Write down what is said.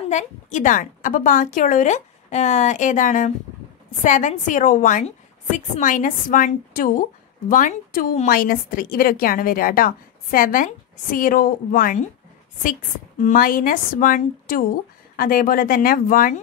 Then ഇതാണ്. അപ്പോൾ ബാക്കിയുള്ളവർ ഏതാണ്? 7 0 1 6 -1 2 1 2 -3 ഇവരൊക്കെയാണ് വരിക കേട്ടോ. 7 0 1 6 -1 2 അതേപോലെ തന്നെ 1.